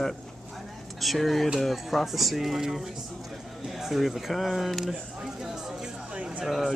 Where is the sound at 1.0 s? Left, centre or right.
Centre.